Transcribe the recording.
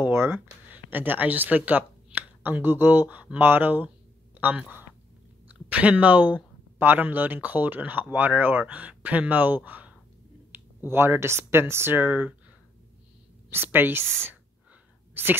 And then I just look up on Google model Primo bottom loading cold and hot water, or Primo water dispenser space 6.